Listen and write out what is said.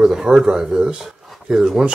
Where the hard drive is. Okay, there's one.